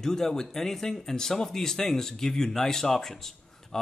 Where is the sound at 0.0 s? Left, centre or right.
Centre.